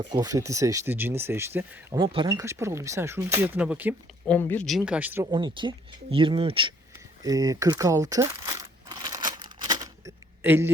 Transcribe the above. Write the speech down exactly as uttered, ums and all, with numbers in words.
Gofreti seçti, cini seçti. Ama paran kaç para oldu? Bir saniye şunun fiyatına bakayım. on bir, cin kaç lira? on iki, yirmi üç, e, kırk altı, elli.